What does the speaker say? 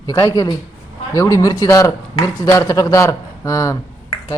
हे काय केले एवढी मिरचीदार मिरचीदार चटकदार काय?